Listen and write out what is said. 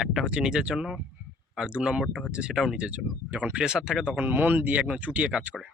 একটা হচ্ছে নিজের জন্য, আর 2 নম্বরটা হচ্ছে সেটাও নিজের জন্য। যখন ফ্রেশার থাকে তখন মন দিয়ে একদম চুটিয়ে কাজ করে।